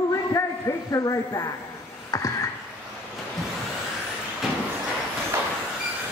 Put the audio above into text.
Lintag takes it right back.